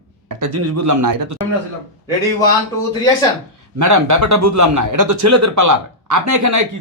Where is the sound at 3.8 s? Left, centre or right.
Right.